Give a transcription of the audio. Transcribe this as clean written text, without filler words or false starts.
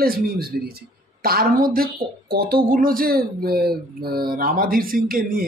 Memes বেরিয়েছে, তার মধ্যে কতগুলো যে রামাধীর সিংকে নিয়ে।